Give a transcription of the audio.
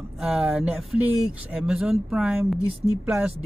Netflix, Amazon Prime, Disney Plus.